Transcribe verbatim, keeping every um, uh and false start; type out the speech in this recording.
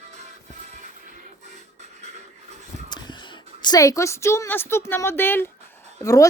Цей костюм, наступна модель, в